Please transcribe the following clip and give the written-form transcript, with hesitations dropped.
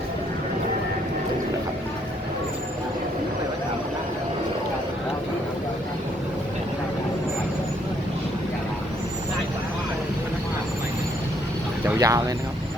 นะครับ ยาวๆเลยนะครับ